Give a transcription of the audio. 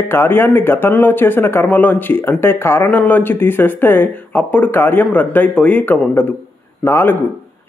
కార్యాన్ని గతంలో చేసిన కర్మలోంచి అంటే కారణంలోంచి తీసేస్తే అప్పుడు కార్యం రద్దయిపోయి ఇక ఉండదు. 4.